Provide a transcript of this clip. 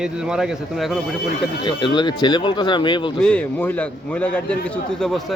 মেয়ে দুজন মারা গেছে, তোমরা এখনো বসে পরীক্ষা দিচ্ছ। এগুলো কি ছেলে বলতেছে না মেয়ে বলতেছে? মেয়ে, মহিলা গার্জিয়ান কিছু উত্তেজিত অবস্থায়।